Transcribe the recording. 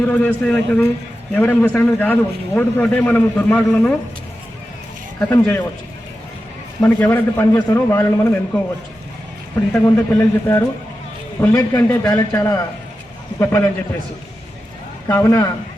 ఈరోజు చేస్తే ఏమవుతుంది, ఎవరేం చేస్తారనేది కాదు. ఈ ఓటుతోటే మనము దుర్మార్గులను ఖతం చేయవచ్చు. మనకి ఎవరైతే పని చేస్తారో వాళ్ళని మనం ఎన్నుకోవచ్చు. ఇప్పుడు ఇంతకుముందే పిల్లలు చెప్పారు, బుల్లెట్ కంటే బ్యాలెట్ చాలా గొప్పదని చెప్పేసి. కావున.